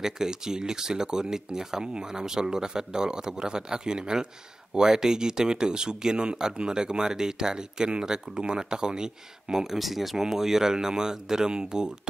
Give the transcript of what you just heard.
Rek ci luxe la ko nit ñi xam, maanaam sol lu rafet, dawal oto bu rafet ak yu ni mel. Waaye tey jii tamit su génnoon àdduna rek, maari day taali, kenn rek du mën a taxaw ni moom MC Niass moom yorel na ma dërëm bu.